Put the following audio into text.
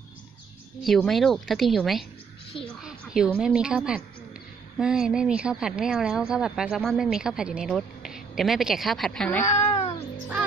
หิวไหมลูกทับทิมหิวไหม หิวข้าวผัด หิวแม่มีข้าวผัด ไม่แม่มีข้าวผัดไม่เอาแล้วข้าวผัดปลาแซลมอนแม่มีข้าวผัดอยู่ในรถ เดี๋ยวแม่ไปแกะข้าวผัดพังนะ